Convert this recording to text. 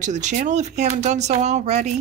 To the channel if you haven't done so already.